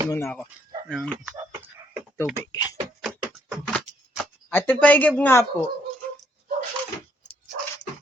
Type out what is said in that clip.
Muna ako ng tubig. Ate, paigib nga po.